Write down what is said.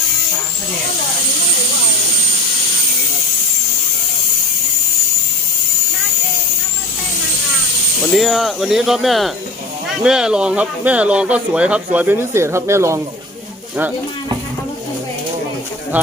วันนี้ก็แม่รองครับ แม่รองก็สวยครับ สวยเป็นพิเศษครับ แม่รอง นะ